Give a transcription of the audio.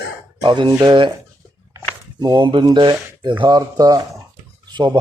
അതിന്റെ നോമ്പിന്റെ യഥാർത്ഥ സ്വഭാവം.